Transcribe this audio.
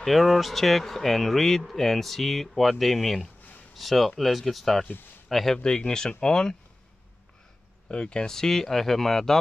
Errors check and read and see what they mean. So let's get started. I have the ignition on. So you can see I have my adapter.